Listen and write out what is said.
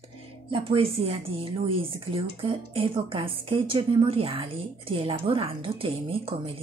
La poesia di Louise Gluck evoca schegge memoriali, rielaborando temi come